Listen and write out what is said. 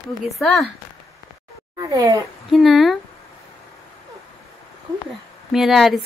पुगेछ। किन? मेरो आरिस।